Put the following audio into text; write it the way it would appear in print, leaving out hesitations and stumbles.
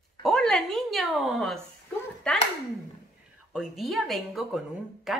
Hola niños, ¿cómo están? Hoy día vengo con un